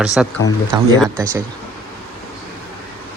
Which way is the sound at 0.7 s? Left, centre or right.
Centre.